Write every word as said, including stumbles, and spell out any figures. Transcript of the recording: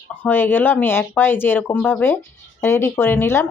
হয়ে গেল। আমি এক পায়ে যে এরকমভাবে রেডি করে নিলাম।